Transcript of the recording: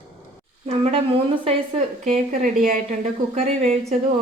നമ്മുടെ 3 size cake ready ആയിട്ടുണ്ട്. Cookery വേവിച്ചതും.